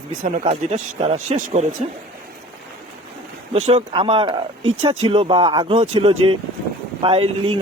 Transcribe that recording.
বিছানো কাজ যেটা তারা শেষ করেছে। দর্শক, আমার ইচ্ছা ছিল বা আগ্রহ ছিল যে পাইলিং।